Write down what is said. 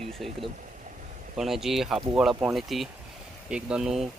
છે એકદમ. પણ હજી હાબુવાળા પાણીથી એકદમનું.